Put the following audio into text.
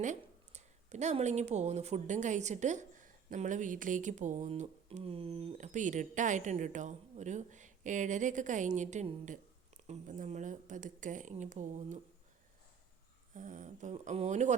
പിന്നെ നമ്മളിങ്ങ് പോകുന്നു. ഫുഡും കഴിച്ചിട്ട് നമ്മൾ വീട്ടിലേക്ക് പോകുന്നു. അപ്പോൾ ഇരുട്ടായിട്ടുണ്ട് കേട്ടോ, ഒരു 7:30 കഴിഞ്ഞിട്ടുണ്ട്. അപ്പം നമ്മൾ പതുക്കെ ഇങ്ങ് പോകുന്നു. അപ്പം മോന്.